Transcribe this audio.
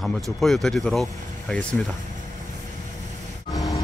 한번 쭉 보여드리도록 하겠습니다.